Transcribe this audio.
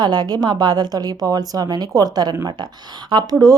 అలాగే మా బాధలు తొలగిపోవాలి స్వామి అని కోరుతారనమాట. అప్పుడు.